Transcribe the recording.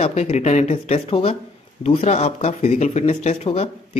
आपका एक written entrance test होगा, दूसरा आपका physical fitness test होगा।